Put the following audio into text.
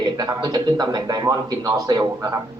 นะครับเพื่อจะขึ้นตำแหน่ง Diamond Fin All Sale นะครับ